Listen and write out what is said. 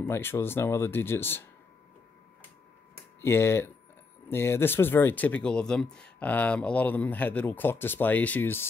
Make sure there's no other digits. Yeah, this was very typical of them. A lot of them had little clock display issues.